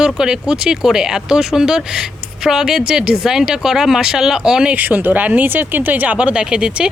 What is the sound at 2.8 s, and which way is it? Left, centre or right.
Speech, right.